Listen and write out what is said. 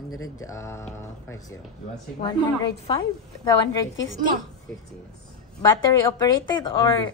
150. You want signal? 105? The 150? 50, yes. Battery operated or?